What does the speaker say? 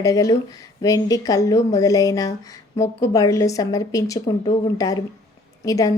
అడగలు, వెండి కళ్ళు మొదలైన మొక్కుబడులు సమర్పించుకుంటూ ఉంటారు.